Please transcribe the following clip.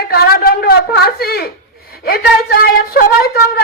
কারাদণ্ড, ফাঁসি, এটাই চাই। আর সবাই তোমরা।